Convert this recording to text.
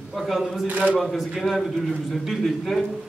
Bakanlığımız İller Bankası Genel Müdürlüğümüzle birlikte.